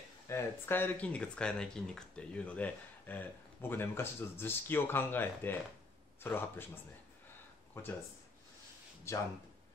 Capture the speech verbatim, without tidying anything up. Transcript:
えー、使える筋肉、使えない筋肉っていうので、えー、僕ね、昔ちょっと図式を考えて、それを発表しますね。こちらです。じゃん。